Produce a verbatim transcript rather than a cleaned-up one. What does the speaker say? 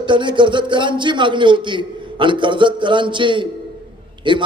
त्याने कर्जतकरांची मागणी होती आणि कर्जतकरांची ही.